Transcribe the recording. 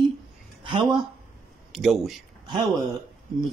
هواء جوي. هواء.